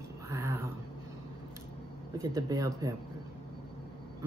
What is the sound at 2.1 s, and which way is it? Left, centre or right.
Speech, centre.